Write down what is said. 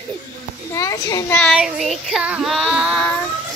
Can I recall?